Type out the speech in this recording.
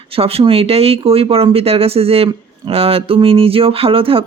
সবসময় এটাই কই পরমপিতার কাছে যে তুমি নিজেও ভালো থাকো।